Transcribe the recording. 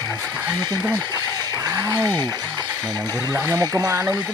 Keren sekali ya teman-teman. Wow, mainan gorilanya mau kemana ini?